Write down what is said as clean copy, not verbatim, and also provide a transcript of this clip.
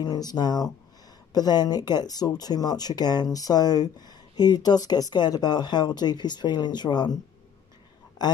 Now, but then it gets all too much again. So he does get scared about how deep his feelings run.